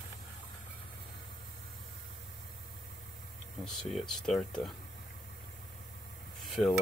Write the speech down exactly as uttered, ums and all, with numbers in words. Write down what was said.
You'll see it start to fill